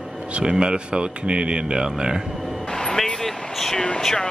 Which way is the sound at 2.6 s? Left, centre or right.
Centre.